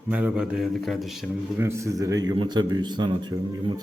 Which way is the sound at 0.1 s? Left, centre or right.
Centre.